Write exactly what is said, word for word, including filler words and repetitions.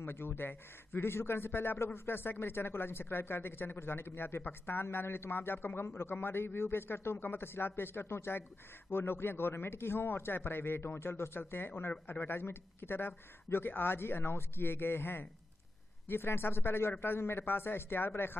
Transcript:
मौजूद है। वीडियो शुरू करने से पहले आप लोगों को रिक्वेस्ट है कि मेरे चैनल को लाजमी सब्सक्राइब कर दें। चैनल को रोजाना की बुनियाद पर पाकिस्तान में आने वाली तमाम जॉब का मुकम्मल रिव्यू पेश करता हूँ, मुकम्मल तफसीलात पेश करता हूँ, चाहे वो नौकरियाँ गवर्नमेंट की हों और चाहे प्राइवेट हों। चलो दोस्त, चलते हैं उन एडवर्टाइजमेंट की तरफ जो कि आज ही अनाउंस किए गए हैं। जी फ्रेंड्स, सबसे पहले जो एडवर्टाइजमेंट मेरे पास है, इश्तिहार पर।